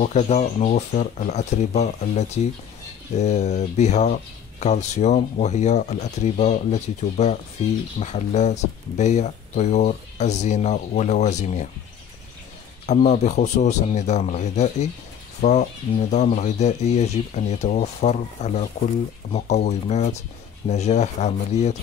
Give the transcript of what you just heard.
وكذا نوفر الأتربة التي بها كالسيوم، وهي الأتربة التي تباع في محلات بيع طيور الزينة ولوازمها. أما بخصوص النظام الغذائي، فالنظام الغذائي يجب أن يتوفر على كل مقومات نجاح عملية.